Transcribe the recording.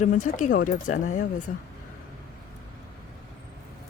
찾기가 어렵잖아요. 그래서.